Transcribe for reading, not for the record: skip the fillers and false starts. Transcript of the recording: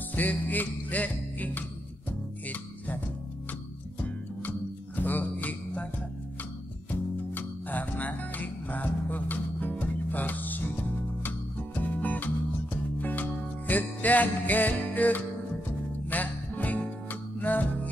過ぎていった恋は甘い幻、砕ける波の。